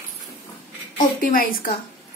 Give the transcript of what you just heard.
Optimise का।